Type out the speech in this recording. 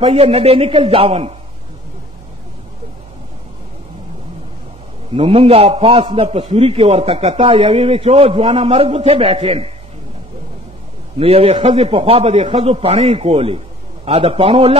روپیې نډې نکل جاون۔ نو مونږه پاس نه په سوري کې ورته کتا، یوې وی چې او جوانا مرګ ته بیٹھین۔ نو یوې ښځې په خوا به د ښځو پڼې کولې، د پڼو.